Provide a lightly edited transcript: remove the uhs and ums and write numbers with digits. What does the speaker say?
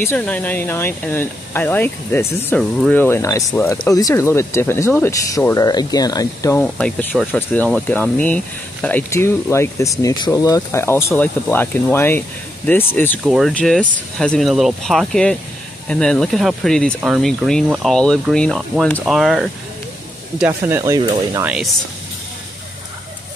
These are $9.99, and then I like this. This is a really nice look. Oh, these are a little bit different. These are a little bit shorter. Again, I don't like the short shorts because they don't look good on me, but I do like this neutral look. I also like the black and white. This is gorgeous. Has even a little pocket. And then look at how pretty these army green, olive green ones are. Definitely really nice.